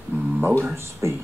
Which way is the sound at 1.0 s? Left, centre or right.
Right.